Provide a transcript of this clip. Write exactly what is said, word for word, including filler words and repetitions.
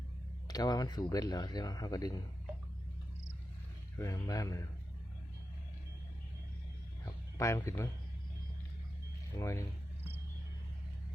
ก็ว่ามันสู่เบ็ดแล้วใช่ไหมเขาก็ดึง เรื่องบ้านมัน ครับปลายมันขึ้นมั้ง หน่อยหนึง